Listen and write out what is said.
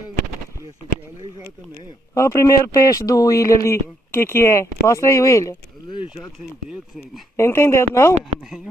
Esse aqui é aleijado também, ó. Olha o primeiro peixe do William ali. O que que é? Mostra aí, William. Aleijado, sem dedo, sem... Ele não tem dedo, não?